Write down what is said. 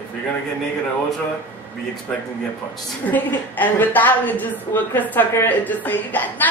If you're gonna get naked at Ultra, be expecting to get punched. And with that, we'll Chris Tucker and just say, you got nothing.